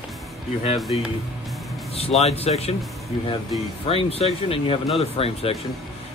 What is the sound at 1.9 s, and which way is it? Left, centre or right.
Speech, left.